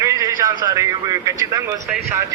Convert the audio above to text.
చేశాను సార్, ఇవి ఖచ్చితంగా వస్తాయి సార్.